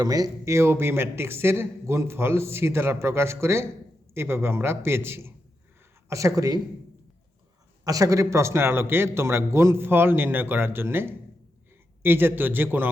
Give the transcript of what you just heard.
এ ও B ম্যাট্রিক্সের গুণফল C দ্বারা প্রকাশ করে এইভাবে আমরা পেয়েছি। আশা করি প্রশ্নের আলোকে তোমরা গুণফল নির্ণয় করার জন্যে এই জাতীয় যে কোনো।